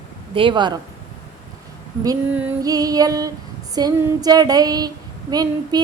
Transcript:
தேவாரம். விண்இயல் செஞ்சடை.